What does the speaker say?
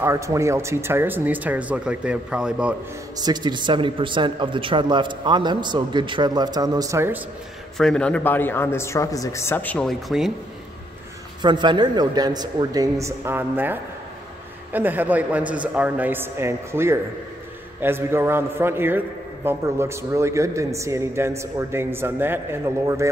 R20LT tires, and these tires look like they have probably about 60 to 70% of the tread left on them, so good tread left on those tires. Frame and underbody on this truck is exceptionally clean. Front fender, no dents or dings on that. And the headlight lenses are nice and clear. As we go around the front here, bumper looks really good. Didn't see any dents or dings on that. And the lower